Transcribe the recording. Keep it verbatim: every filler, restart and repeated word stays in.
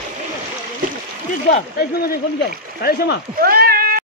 这个，但是我这个比较，干什么？